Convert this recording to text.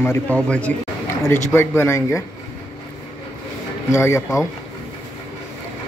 हमारी पाव भाजी rich bite बनाएंगे। आ गया पाव।